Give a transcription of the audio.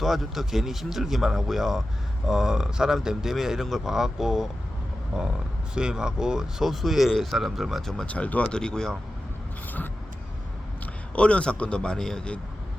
도와준다 괜히 힘들기만 하고요. 사람 됨됨이 이런 걸 봐갖고 수임하고 소수의 사람들만 정말 잘 도와드리고요. 어려운 사건도 많이 해요.